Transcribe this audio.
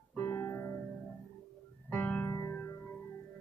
(no speech)